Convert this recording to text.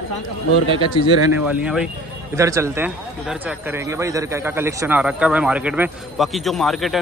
और क्या क्या चीज़ें रहने वाली हैं भाई। इधर चलते हैं, इधर चेक करेंगे भाई इधर क्या क्या कलेक्शन आ रखा है भाई मार्केट में। बाकी जो मार्केट है।